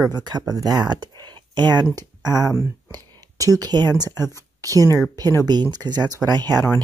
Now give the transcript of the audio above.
Of a cup of that, and 2 cans of Kuhner pinto beans, because that's what I had on